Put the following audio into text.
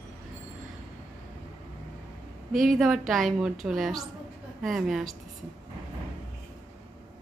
Baby দেওয়ার time ওর চলে আসছে। হ্যাঁ, আমি আসতেছি।